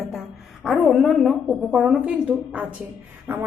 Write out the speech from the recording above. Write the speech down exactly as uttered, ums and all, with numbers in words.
আরও অন্য অন্য উপকরণও কিন্তু আছে। আমার।